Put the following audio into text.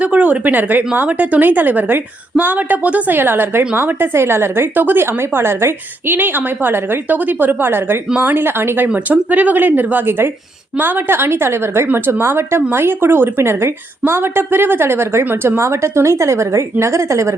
பொதுக்குழு உறுப்பினர்கள், மாவட்ட துணைத் தலைவர்கள், மாவட்ட பொதுச் செயலாளர்கள், மாவட்ட செயலாளர்கள், தொகுதி அமைப்பாளர்கள், இணை அமைப்பாளர்கள், தொகுதி பொறுப்பாளர்கள், மாநில அணிகள் மற்றும் பிரிவுகளின் நிர்வாகிகள், மாவட்ட அணி தலைவர்கள் மற்றும் மாவட்ட மையக்குழு உறுப்பினர்கள், மாவட்ட பிரிவு தலைவர்கள் மற்றும் மாவட்ட துணைத் தலைவர்கள், நகர தலைவர்கள்.